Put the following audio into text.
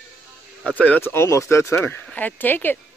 I'd say that's almost dead center. I'd take it.